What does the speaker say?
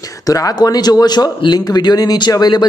તો રાહ કોની જોવો છો? લિંક વિડીયોની નીચે અવેલેબલ.